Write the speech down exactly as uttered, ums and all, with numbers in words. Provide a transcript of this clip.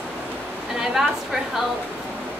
And I've asked for help.